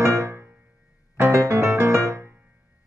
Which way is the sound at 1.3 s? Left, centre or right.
Right.